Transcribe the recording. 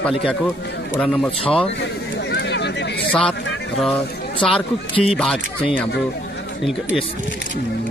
पालिकाको vada number 6, 7 र 4 को केही भाग चाहिँ हाम्रो यस।